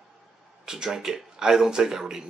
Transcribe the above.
to drink it. I don't think I really